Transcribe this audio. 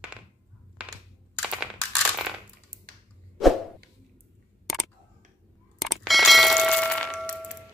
(no speech)